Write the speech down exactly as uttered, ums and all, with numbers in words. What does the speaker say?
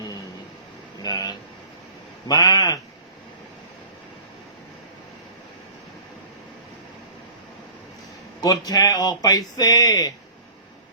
ม นะ มา กดแชร์ออกไปเซ่